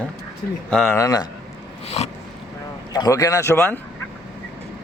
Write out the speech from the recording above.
నాన్న ఓకేనా శుభాన్?